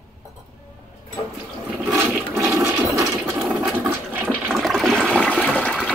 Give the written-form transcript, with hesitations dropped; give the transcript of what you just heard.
(no speech)